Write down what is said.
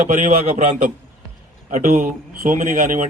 పరివాహక ప్రాంతం అటు సోమిని కానివ్వండి.